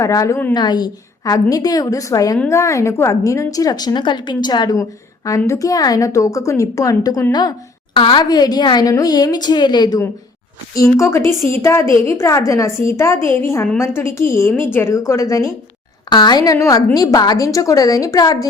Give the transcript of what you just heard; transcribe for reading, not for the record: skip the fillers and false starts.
వరాలు ఉన్నాయి. అగ్నిదేవుడు స్వయంగా ఆయనకు అగ్ని నుంచి రక్షణ కల్పించాడు. అందుకే ఆయన తోకకు నిప్పు అంటుకున్నా ఆ వేడి ఆయనను ఏమి చేయలేదు. ఇంకొకటి సీతాదేవి ప్రార్థన. సీతాదేవి హనుమంతుడికి ఏమీ జరగకూడదని, ఆయనను అగ్ని బాధించకూడదని ప్రార్థించింది.